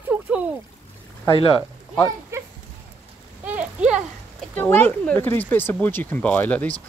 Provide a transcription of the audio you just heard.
Hey, look. Yeah, it's the Oh, look at these bits of wood you can buy. Look, these are